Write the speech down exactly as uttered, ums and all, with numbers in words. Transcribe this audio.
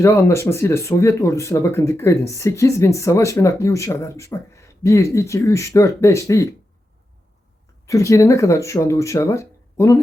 Kira anlaşması ile Sovyet ordusuna bakın dikkat edin. sekiz bin savaş ve nakliye uçağı vermiş. Bak bir, iki, üç, dört, beş değil. Türkiye'nin ne kadar şu anda uçağı var? Onun